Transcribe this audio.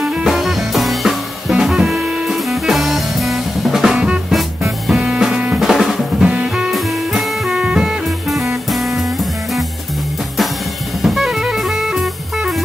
(no speech)